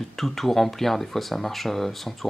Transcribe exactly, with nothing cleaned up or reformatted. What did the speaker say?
tout, tout remplir, des fois ça marche euh, sans tout.